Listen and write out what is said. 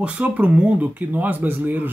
Mostrou para o mundo que nós brasileiros